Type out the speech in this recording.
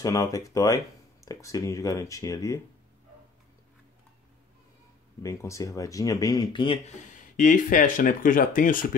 Nacional Tectoy, até com o selinho de garantia ali. Bem conservadinha, bem limpinha. E aí fecha, né? Porque eu já tenho o Super